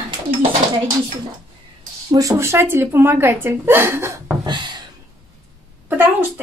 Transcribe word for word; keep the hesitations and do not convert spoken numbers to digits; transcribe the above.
Иди сюда, иди сюда. Мой шуршатель и помогатель. Потому что